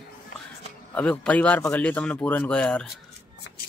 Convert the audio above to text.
अभी परिवार पकड़ लिया तुमने पूरा इनको यार।